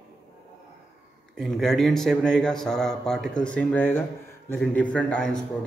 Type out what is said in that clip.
Ingredient same रहेगा, सारा particle same रहेगा, लेकिन different ions produce.